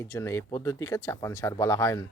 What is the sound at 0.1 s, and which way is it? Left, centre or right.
Speech, centre.